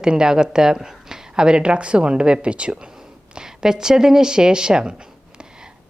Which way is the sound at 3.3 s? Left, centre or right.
Centre.